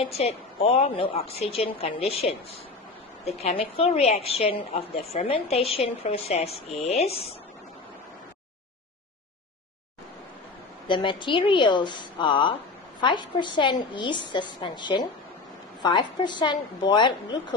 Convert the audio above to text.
Limited or no oxygen conditions. The chemical reaction of the fermentation process is: the materials are 5% yeast suspension, 5% boiled glucose.